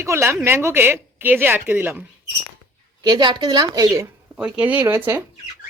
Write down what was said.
কি করলাম, ম্যাঙ্গোকে কেজে আটকে দিলাম, কেজে আটকে দিলাম। এই যে ওই কেজেই রয়েছে।